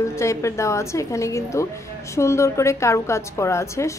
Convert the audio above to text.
টাইপের দেওয়া আছে, এখানে কিন্তু সুন্দর করে কারুকাজ করা আছে।